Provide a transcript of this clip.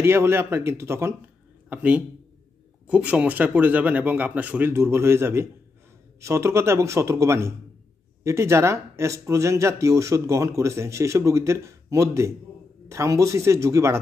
Diarrhoea হলে আপনার কিন্তু তখন আপনি খুব সমস্যায় পড়ে যাবেন এবং আপনার শরীর দুর্বল হয়ে যাবে। সতর্কতা এবং সতর্কবাণী: এটি যারা এস্ট্রোজেন জাতীয় ওষুধ গ্রহণ করেছেন সেই সব রোগীদের মধ্যে থ্রম্বোসিসের ঝুঁকি বাড়াতে।